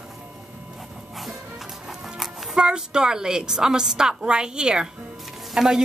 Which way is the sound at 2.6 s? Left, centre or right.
Centre.